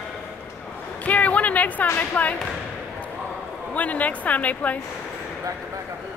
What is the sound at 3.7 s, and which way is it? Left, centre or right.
Speech, left.